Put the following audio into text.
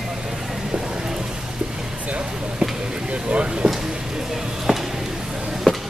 Sounds fun. Good.